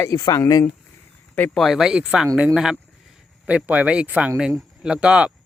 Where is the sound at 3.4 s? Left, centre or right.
Right.